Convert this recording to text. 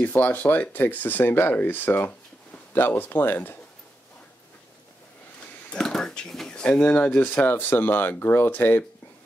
Flashlight takes the same batteries, so that was planned. That art genius. And then I just have some Gorilla Tape.